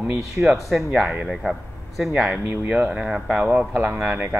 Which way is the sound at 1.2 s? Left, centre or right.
Centre.